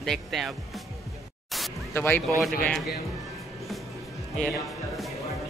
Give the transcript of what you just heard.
देखते हैं अब। तो भाई पहुंच गए हैं। ये।